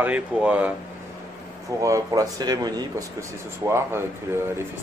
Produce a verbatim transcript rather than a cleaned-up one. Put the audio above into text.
Pour, euh, pour, euh, pour la cérémonie, parce que c'est ce soir euh, que les.